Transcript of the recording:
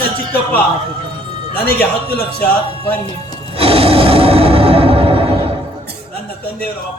ಚಿಕ್ಕಪ್ಪ ನನಗೆ 10 ಲಕ್ಷ ಸುಪಾರಿ ನೀಡಿದರು. ನನ್ನ ತಂದೆಯವರು.